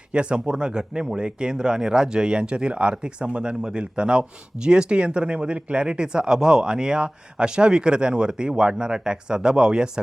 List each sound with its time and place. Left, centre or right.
0.1 s speech: right